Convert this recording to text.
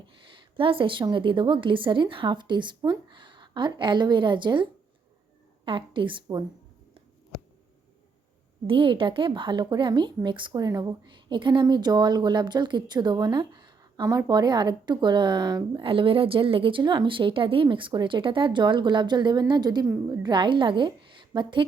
Plus এর সঙ্গে দিয়ে দেবো glycerine half teaspoon আর aloe vera gel 1 teaspoon দিয়ে এটাকে ভালো করে আমি মিক্স করে নেব। এখানে আমি জল, গোলাপ জল কিচ্ছু দেবো না। আমার পরে আরেকটু aloe vera gel লেগেছিলো, আমি সেইটা দিয়ে মিক্স করেছি। এটাতে আর জল, গোলাপ জল দেবেন না। যদি ড্রাই লাগে বা থিক।